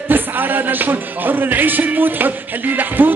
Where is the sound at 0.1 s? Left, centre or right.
Right.